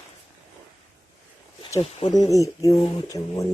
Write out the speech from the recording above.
จะวนอีกอยู่ จะวน